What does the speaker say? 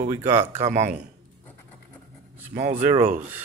What we got? Come on. Small zeros.